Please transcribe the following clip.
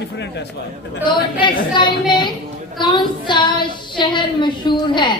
तो टेक्सटाइल में कौन सा शहर मशहूर है?